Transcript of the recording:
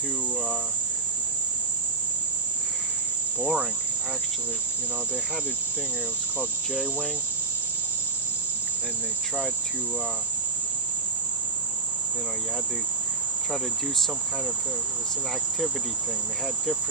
Too boring, actually. You know, they had a thing, it was called Jaywing, and they tried to, you know, you had to try to do some kind of, it was an activity thing. They had